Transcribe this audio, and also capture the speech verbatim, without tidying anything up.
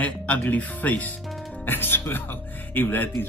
Ugly face as well, if that is.